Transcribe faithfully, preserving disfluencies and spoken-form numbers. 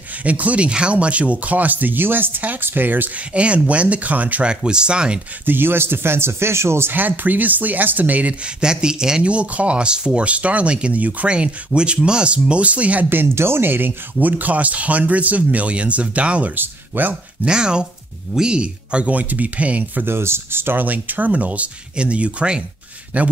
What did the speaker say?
Including how much it will cost the U S taxpayers and when the contract was signed. The U S defense officials had previously estimated that the annual cost for Starlink in the Ukraine, which Musk mostly had been donating, would cost hundreds of millions of dollars. Well, now we are going to be paying for those Starlink terminals in the Ukraine. Now,